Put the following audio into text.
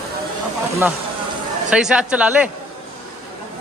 अपना सही से हाथ चला ले।